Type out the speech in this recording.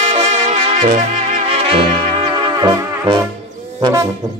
(no speech)